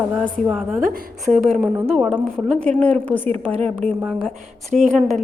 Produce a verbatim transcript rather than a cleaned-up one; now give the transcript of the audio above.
சதாசிவா, அதாவது சிவபெருமான் வந்து உடம்பு ஃபுல்லும் திருநீறு பூசியிருப்பார் அப்படிம்பாங்க. ஸ்ரீகண்ட.